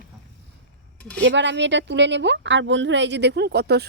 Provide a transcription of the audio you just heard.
এবার আমি এটা তুলে নেব। আর বন্ধুরা এই যে দেখুন কত